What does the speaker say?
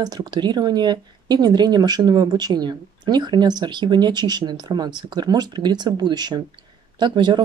Структурирования и внедрения машинного обучения. В них хранятся архивы неочищенной информации, которая может пригодиться в будущем. Так, в озерах.